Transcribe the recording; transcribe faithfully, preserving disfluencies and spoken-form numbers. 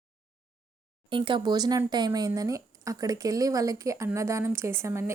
ఇంకా భోజనం టైం అయిందని అక్కడికి వెళ్ళి వాళ్ళకి అన్నదానం చేసామండి.